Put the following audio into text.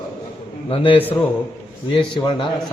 ನನ್ನ ಹೆಸರು VS Shivanna.